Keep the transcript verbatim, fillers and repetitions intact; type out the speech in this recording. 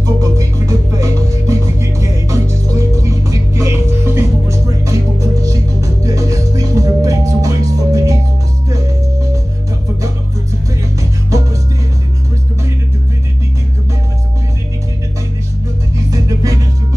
For believing in fate, deviant game, preachers bleed, bleed the game. People restrain, people preach evil today. Legal debates away from the easel to stay. Not forgotten friends and family, but we're standing. Risk commanded divinity and commandments affinity in the finish humilities in the vanish.